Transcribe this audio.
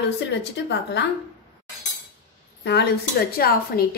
Whistle வச்சுட்டு பார்க்கலாம். 4 whistle வச்சு ஆஃப் பண்ணிட்டு.